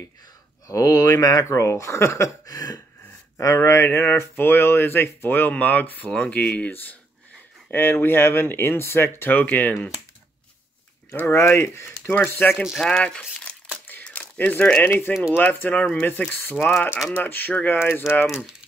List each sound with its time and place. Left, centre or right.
0.7 s speech: left
2.4 s a sound: left
3.3 s speech: left
11.2 s speech: left
12.2 s speech: left
12.8 s speech: centre
13.8 s crumpling: left
14.9 s speech: left
18.2 s speech: centre